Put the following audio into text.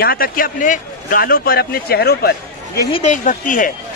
यहाँ तक कि अपने गालों पर, अपने चेहरों पर। यही देशभक्ति है।